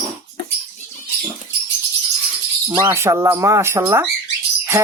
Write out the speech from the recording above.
মাশাল্লাহ মাশাল্লাহ। হ্যাঁ।